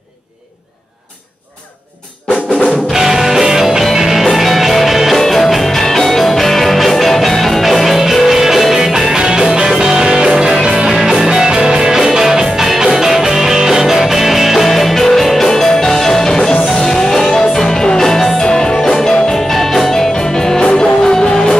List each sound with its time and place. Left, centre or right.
2.9 s music: centre